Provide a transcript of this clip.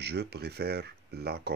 Je préfère la.